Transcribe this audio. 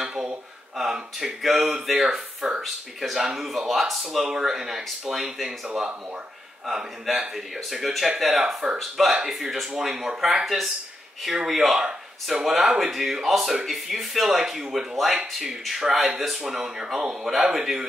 To go there first, because I move a lot slower and I explain things a lot more in that video. So go check that out first. But if you're just wanting more practice, here we are. So what I would do, also, if you feel like you would like to try this one on your own, what I would do